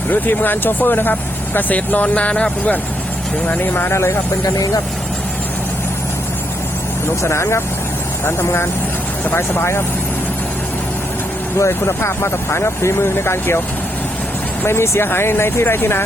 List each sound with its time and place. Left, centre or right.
0.1 s speech: left
4.4 s speech: left
7.2 s speech: left
11.5 s speech: left
14.6 s speech: left